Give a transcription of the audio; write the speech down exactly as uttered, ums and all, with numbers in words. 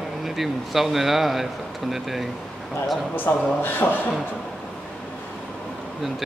呢啲唔收你啦，同你哋係咯，都收咗啦。人哋。